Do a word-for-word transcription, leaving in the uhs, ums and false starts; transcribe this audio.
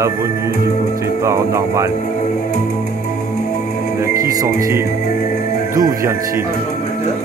Bienvenue du côté paranormal. Mais qui sont-ils? D'où vient-ils?